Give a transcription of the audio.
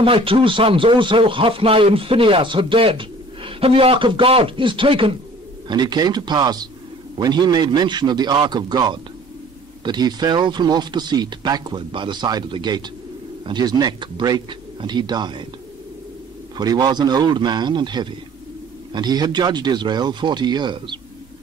My two sons also, Hophni and Phinehas, are dead, and the ark of God is taken. And it came to pass, when he made mention of the ark of God, that he fell from off the seat backward by the side of the gate, and his neck brake, and he died. For he was an old man and heavy, and he had judged Israel 40 years.